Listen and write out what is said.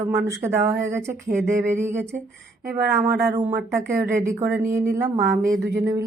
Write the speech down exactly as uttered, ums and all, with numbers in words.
মানুষকে দেওয়া হয়ে গেছে, খেয়ে দিয়ে বেরিয়ে গেছে। এবার আমার আর উমারটাকে রেডি করে নিয়ে নিলাম, মা মেয়ে দুজনে মিলে।